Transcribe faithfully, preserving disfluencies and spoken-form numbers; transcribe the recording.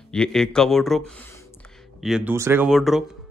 ये एक का वार्डरोब, ये दूसरे का वार्डरोब।